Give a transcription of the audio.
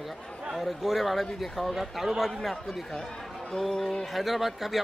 और गोरेवाड़ा भी देखा होगा, ताड़ोबा भी मैं आपको दिखाया, तो हैदराबाद का भी।